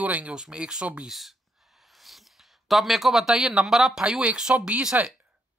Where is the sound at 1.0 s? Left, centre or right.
Centre.